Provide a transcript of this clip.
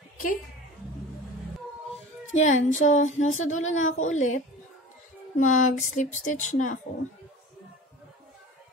Okay? Yan. So, nasa dulo na ako ulit. Mag-slip stitch na ako.